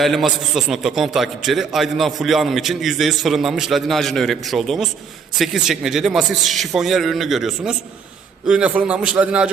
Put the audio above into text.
Değerli masifustası.com takipçileri, Aydın'dan Fulya Hanım için %100 fırınlanmış ladin ağacını öğretmiş olduğumuz 8 çekmeceli masif şifonyer ürünü görüyorsunuz. Ürüne fırınlanmış ladin ağacı.